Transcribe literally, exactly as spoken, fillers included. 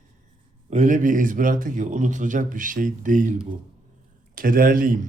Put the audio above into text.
Öyle bir iz bıraktı ki unutulacak bir şey değil bu. Kederliyim.